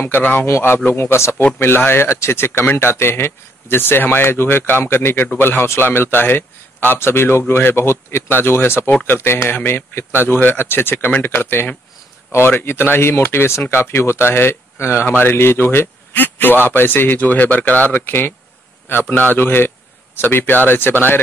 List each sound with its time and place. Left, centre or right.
0.0 s a man's voice: left
0.5 s speech: left
1.4 s a man's voice: left